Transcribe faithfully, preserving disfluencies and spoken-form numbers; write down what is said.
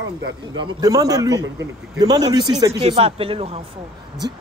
Demande-lui. Demande-lui si c'est qui je Il dit qu'il va suis. Appeler le renfort. Dis-